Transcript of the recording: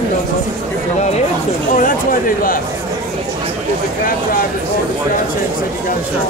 They're not answering. Oh, that's why they left. Because the cab driver called the fiance and said you gotta.